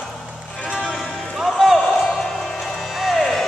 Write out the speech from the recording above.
What are you doing here? Paolo! Hey!